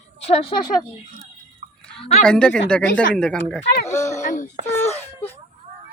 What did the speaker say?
কান্দা কান্দা কান্দা কান্দা গান গায়।